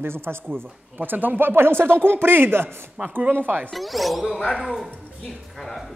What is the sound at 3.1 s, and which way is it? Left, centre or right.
Speech, right.